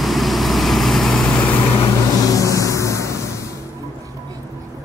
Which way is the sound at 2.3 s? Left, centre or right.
Left.